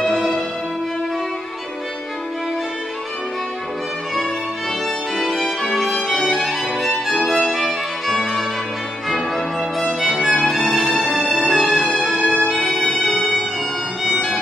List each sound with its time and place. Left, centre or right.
0.0 s music: centre
5.1 s violin: centre
5.9 s music: centre
6.3 s violin: centre
7.4 s music: centre
9.9 s music: centre
14.0 s violin: centre